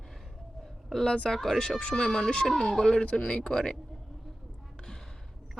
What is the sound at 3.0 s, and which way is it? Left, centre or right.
Speech, left.